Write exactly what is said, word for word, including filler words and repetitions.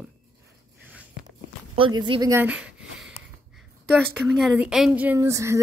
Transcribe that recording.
Look, it's even got thrust coming out of the engines.